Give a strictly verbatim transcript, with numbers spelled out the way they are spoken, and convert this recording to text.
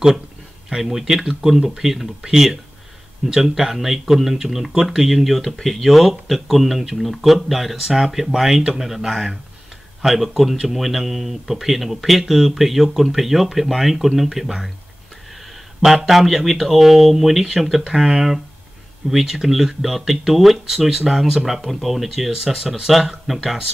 គត់ហើយមួយទៀតគឺគុណប្រភាគនិងប្រភាគអញ្ចឹងករណីគុណនឹងចំនួនគត់គឺយើងយកទៅភាគយកទៅគុណនឹងចំនួនគត់ដោយរក្សាភាគបែងទុកនៅដដែលហើយបើគុណជាមួយនឹងប្រភាគនិងប្រភាគគឺភាគយកគុណភាគយកភាគបែងគុណនឹងភាគបែងបាទតាមរយៈវីដេអូមួយនេះខ្ញុំគិតថាវាជាគន្លឹះដ៏តិចតួចស្រួយស្ដាងសម្រាប់បងប្អូនដែលជាសិស្សសិស្សក្នុងការ។